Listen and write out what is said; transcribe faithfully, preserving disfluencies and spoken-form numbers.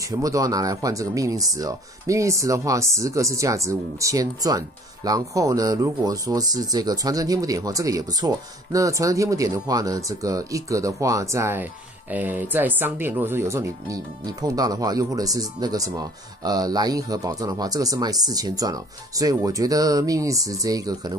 全部都要拿来换这个命运石哦。命运石的话，十个是价值五千钻。然后呢，如果说是这个传承天赋点的话，这个也不错。那传承天赋点的话呢，这个一个的话在，诶，在商店，如果说有时候你你你碰到的话，又或者是那个什么呃莱茵河宝藏的话，这个是卖四千钻哦。所以我觉得命运石这一个可能。